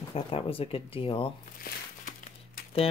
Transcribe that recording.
I thought that was a good deal. Then